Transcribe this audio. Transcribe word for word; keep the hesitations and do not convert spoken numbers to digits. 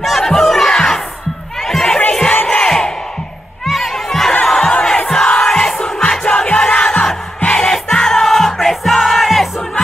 ¡No curas! ¡El presidente! El Estado opresor es un macho violador. El Estado opresor es un